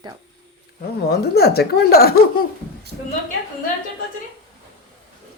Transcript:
ആ, മോൻ തിന്നാ, അച്ചക്ക് വേണ്ട. തിന്നോക്കിയാ, തിന്ന് കാണിച്ചു കൊടുത്തോ അച്ഛന്.